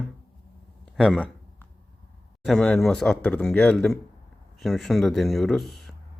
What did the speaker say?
Hemen. Hemen elmas attırdım, geldim. Şimdi şunu da deniyoruz.